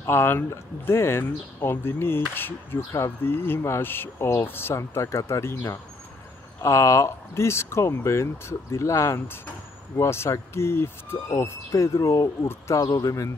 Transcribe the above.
And then on the niche you have the image of Santa Catarina. This convent, the land, was a gift of Pedro Hurtado de